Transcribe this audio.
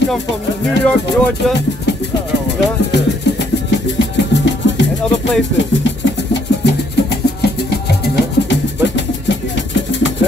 Come from New York, Georgia, and other places. But.